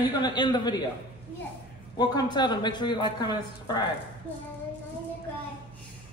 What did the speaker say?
You're gonna end the video? Yes. Well, come tell them. Make sure you like, comment, and subscribe. Yeah,